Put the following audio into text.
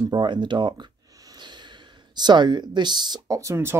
And bright in the dark. So this OptimumTime